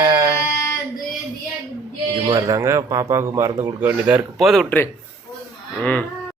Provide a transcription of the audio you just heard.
இது மாதிரி தாங்க பாப்பாவுக்கு மருந்து கொடுக்க வேண்டியதாக இருக்குது. போதும் விட்டுரு. ம்.